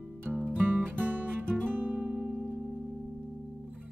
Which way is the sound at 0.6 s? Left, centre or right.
Right.